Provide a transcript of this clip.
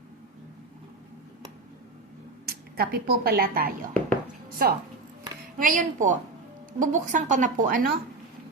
Kape po pala tayo. So, ngayon po, bubuksan ko na po ano.